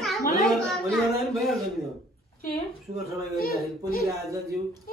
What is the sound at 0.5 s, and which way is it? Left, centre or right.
Speech, centre.